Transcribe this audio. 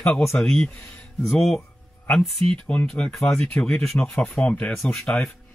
Karosserie so anzieht und quasi theoretisch noch verformt. Der ist so steif.